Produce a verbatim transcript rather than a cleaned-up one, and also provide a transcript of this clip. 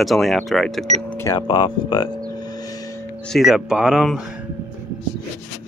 That's only after I took the cap off, but see that bottom?